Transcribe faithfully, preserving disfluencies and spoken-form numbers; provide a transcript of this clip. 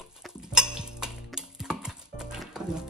Voilà.